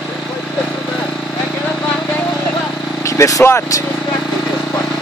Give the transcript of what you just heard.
Keep it flat.